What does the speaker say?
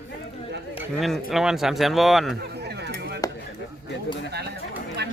เงินรางวัล300,000 วอน